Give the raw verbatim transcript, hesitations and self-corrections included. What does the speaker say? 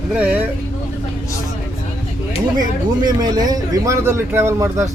ಅಂದರೆ ಭೂಮಿ ಭೂಮಿಯ ಮೇಲೆ ವಿಮಾನದಲ್ಲಿ ಟ್ರಾವೆಲ್ ಮಾಡಿದ.